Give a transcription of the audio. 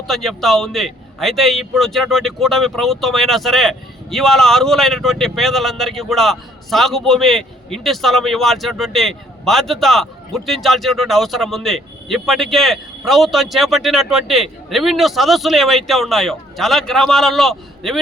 ప్రభుత్వం చెప్తా ఉంది. అయితే ఇప్పుడు వచ్చినటువంటి కూటమి ప్రభుత్వం అయినా సరే ఇవాళ అర్హులైనటువంటి పేదలందరికీ కూడా సాగు భూమి, ఇంటి స్థలం ఇవ్వాల్సినటువంటి బాధ్యత గుర్తించాల్సినటువంటి అవసరం ఉంది. ఇప్పటికే ప్రభుత్వం చేపట్టినటువంటి రెవెన్యూ సదస్సులు ఏవైతే ఉన్నాయో చాలా గ్రామాలలో రెవెన్యూ